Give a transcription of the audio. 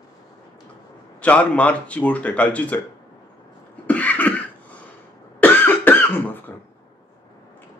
4 मार्चची गोष्ट आहे, कालचीच आहे, माफ करा.